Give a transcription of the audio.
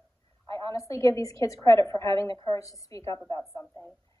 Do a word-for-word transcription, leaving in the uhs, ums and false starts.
I honestly give these kids credit for having the courage to speak up about something.